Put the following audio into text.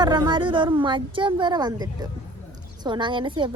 வர்ற மாதிரி இதுல ஒரு மச்சம் வேற வந்துட்டு. ஸோ நாங்கள் என்ன செய்ய?